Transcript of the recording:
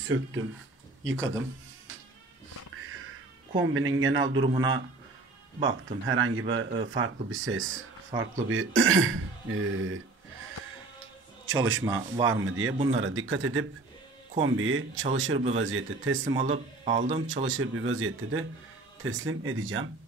Söktüm, yıkadım. Kombinin genel durumuna baktım. Herhangi bir farklı bir ses, farklı bir çalışma var mı diye bunlara dikkat edip kombiyi çalışır bir vaziyette teslim aldım. Çalışır bir vaziyette de teslim edeceğim.